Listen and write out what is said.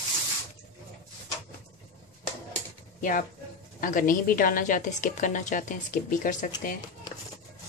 या आप अगर नहीं भी डालना चाहते, स्किप करना चाहते हैं, स्किप भी कर सकते हैं।